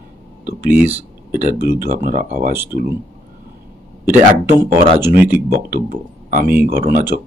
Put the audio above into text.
তো প্লিজ এটার বিরুদ্ধে আপনারা আওয়াজ তুলুন। এটা একদম অরাজনৈতিক বক্তব্য। আমি ঘটনাচক্র।